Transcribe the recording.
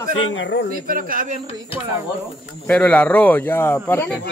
Sin arroz. Sí, pero queda bien rico el arroz. Pero el arroz ya aparte.